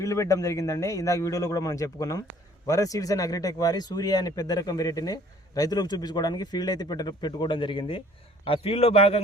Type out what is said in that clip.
Field పెట్టడం జరిగిందండి. ఇందాక వీడియోలో కూడా మనం చెప్పుకున్నాం. వరద్ seeds and agritech వారి సూర్య అనే పెద్ద రకం వెరైటీని రైతులకు చూపించుకోవడానికి ఫీల్డ్ అయితే పెట్టుకోవడం జరిగింది. ఆ ఫీల్డ్లో భాగంగా.